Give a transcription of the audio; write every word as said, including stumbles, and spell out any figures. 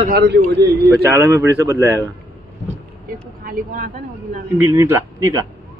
और चावल में फिर से बदलाएगा। इसको खाली कौन आता ना वो दिला। निकला निकला।